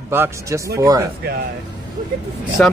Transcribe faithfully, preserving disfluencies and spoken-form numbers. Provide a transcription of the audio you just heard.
bucks just for Look at this guy. Look at this guy. Some